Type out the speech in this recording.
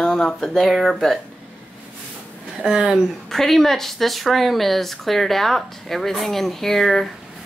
Off of there, but pretty much this room is cleared out. Everything in here.